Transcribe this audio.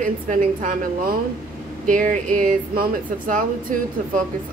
And spending time alone. There is moments of solitude to focus